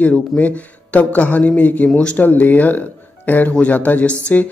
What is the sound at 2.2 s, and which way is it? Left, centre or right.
Speech, left.